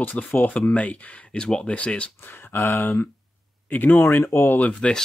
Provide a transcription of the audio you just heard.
To the 4th of May is what this is. Ignoring all of this.